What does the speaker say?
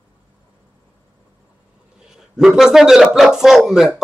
Le président de la plateforme